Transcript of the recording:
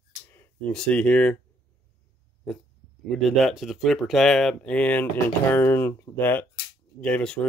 You can see here, we did that to the flipper tab, and in turn that gave us room.